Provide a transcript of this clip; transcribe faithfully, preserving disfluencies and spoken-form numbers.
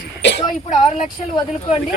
So ఇప్పుడు ఆరు లక్షలు వదులుకోండి.